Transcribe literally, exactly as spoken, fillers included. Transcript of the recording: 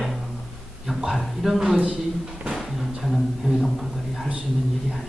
역할, 이런 것이 저는 해외 동포들이 할 수 있는 일이 아닌가.